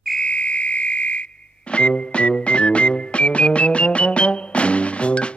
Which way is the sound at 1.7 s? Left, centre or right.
Left.